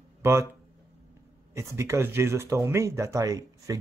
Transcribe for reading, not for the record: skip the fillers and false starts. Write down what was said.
But it's because Jesus told me that I